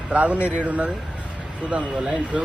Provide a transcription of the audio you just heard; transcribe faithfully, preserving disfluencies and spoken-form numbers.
త్రాగునీరు ఈడు ఉన్నది, చూద్దాం ఇగో లైన్.